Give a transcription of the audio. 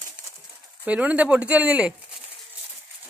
Balloon എന്താ പൊട്ടിച്ചു കളഞ്ഞില്ലേ?